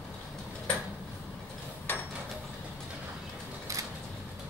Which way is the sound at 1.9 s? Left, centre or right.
Left.